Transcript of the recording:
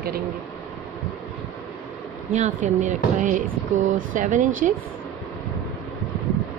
करेंगे। यहाँ से हमने रखा है इसको 7 इंचेस।